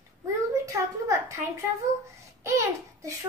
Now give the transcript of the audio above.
We will be talking about time travel and the